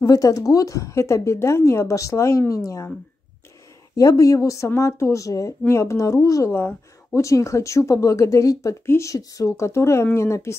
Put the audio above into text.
В этот год эта беда не обошла и меня. Я бы его сама тоже не обнаружила. Очень хочу поблагодарить подписчицу, которая мне написала.